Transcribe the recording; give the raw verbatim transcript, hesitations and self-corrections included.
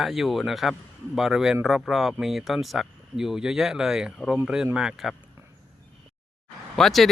อยู่นะครับ บริเวณรอบๆมีต้นสักอยู่เยอะแยะเลยร่มรื่นมากครับ วัดเจ